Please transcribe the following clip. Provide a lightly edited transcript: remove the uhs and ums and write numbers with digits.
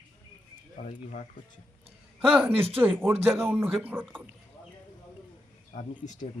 তারাই কি ভরাট করছে? হ্যাঁ, নিশ্চয়ই ওর জায়গা অন্যকে ভরাট করবে। আপনি কি স্টেপ?